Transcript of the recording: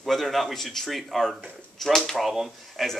Whether or not we should treat our drug problem as a